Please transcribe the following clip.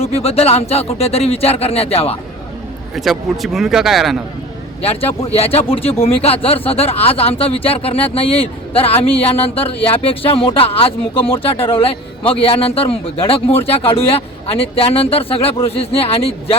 बद्दल आमचा कुठेतरी विचार करण्यात यावा. याच्या पुढची भूमिका काय राहणार? याच्या पुढची भूमिका, जर सदर आज आमचा विचार करण्यात नाही येईल तर आम्ही यानंतर यापेक्षा मोठा आज मूकमोर्चा ठरवलाय, मग यानंतर धडक मोर्चा काढूया आणि त्यानंतर सगळ्या प्रोसेसने आणि ज्या.